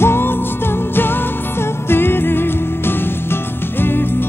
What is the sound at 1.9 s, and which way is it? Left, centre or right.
Music, left.